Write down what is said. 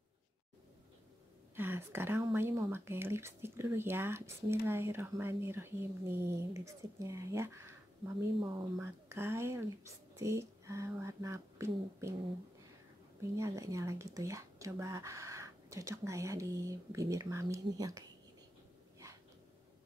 Nah, sekarang Mami mau pakai lipstick dulu ya. Bismillahirrohmanirrohim. Nih lipstiknya ya. Mami mau pakai lipstick warna pink. Pinknya agak nyala gitu ya. Coba cocok nggak ya di bibir Mami nih yang kayak gini ya.